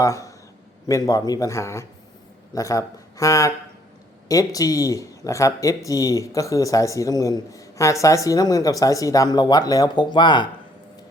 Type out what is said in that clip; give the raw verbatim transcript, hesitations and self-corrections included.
เมนบอร์ดมีปัญหา นะครับ หาก FG นะครับ FG ก็คือสายสีน้ำเงิน หากสายสีน้ำเงินกับสายสีดำเราวัดแล้วพบว่า